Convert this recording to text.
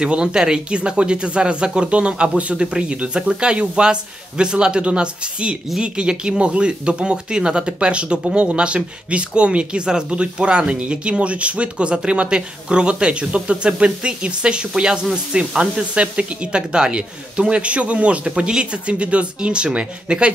Волонтери, які знаходяться зараз за кордоном або сюди приїдуть, закликаю вас висилати до нас всі ліки, які могли допомогти надати першу допомогу нашим військовим, які зараз будуть поранені, які можуть швидко затримати кровотечу. Тобто це бинти і все, що пов'язане з цим, антисептики і так далі. Тому якщо ви можете, поділіться цим відео з іншими, нехай.